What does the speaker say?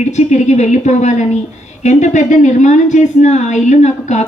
విడిచి తిరిగి వెళ్ళిపోవాలని, ఎంత పెద్ద నిర్మాణం చేసినా ఆ ఇల్లు నాకు.